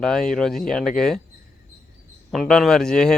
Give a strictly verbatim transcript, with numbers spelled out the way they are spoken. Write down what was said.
ఈరోజు ఈ ఎండకి. ఉంటాను మరి, జై హింద్.